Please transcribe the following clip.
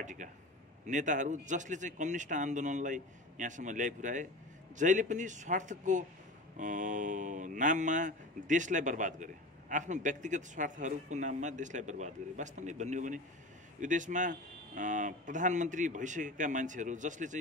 पार्टीका नेताहरू जसले चाहिँ कम्युनिस्ट आन्दोलनलाई यहाँसम्म ल्याइ पुर्याए, जहिले पनि स्वार्थको नाममा देशलाई बर्बाद गरे, आफ्नो व्यक्तिगत स्वार्थहरूको नाममा देशलाई बर्बाद गरे। वास्तवमै भन्ने हो भने यो देशमा प्रधानमन्त्री भइसकेका मान्छेहरू जसले चाहिँ।